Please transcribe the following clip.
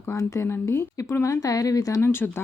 అంతేనండి. ఇప్పుడు మనం తయారీ విధానం చూద్దాం.